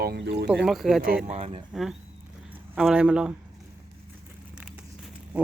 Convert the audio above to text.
ลองดู ปลูกมะเขือเทศ เอามาเนี่ย ฮะเอาอะไรมาลอง